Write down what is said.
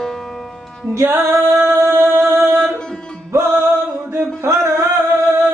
گر باد.